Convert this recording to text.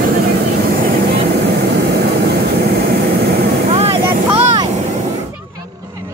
Hi, that's hot.